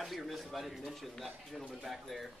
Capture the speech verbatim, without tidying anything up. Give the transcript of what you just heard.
I'd be remiss if I didn't mention that gentleman back there.